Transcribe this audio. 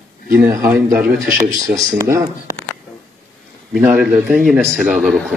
Yine hain darbe teşebbüsü sırasında minarelerden yine selalar okundu.